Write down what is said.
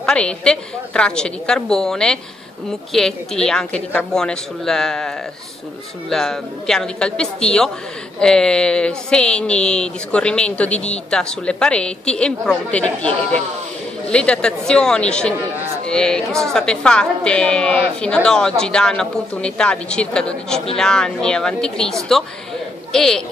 Parete, tracce di carbone, mucchietti anche di carbone sul piano di calpestio, segni di scorrimento di dita sulle pareti e impronte di piede. Le datazioni che sono state fatte fino ad oggi danno appunto un'età di circa 12.000 anni avanti Cristo e